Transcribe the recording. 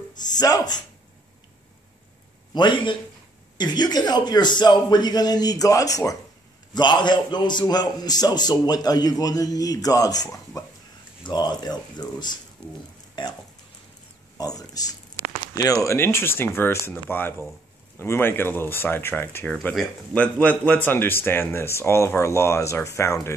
Yourself. If you can help yourself, what are you going to need God for? God help those who help themselves. So what are you going to need God for? But God help those who help others. You know, an interesting verse in the Bible, and we might get a little sidetracked here, but let's understand this. All of our laws are founded.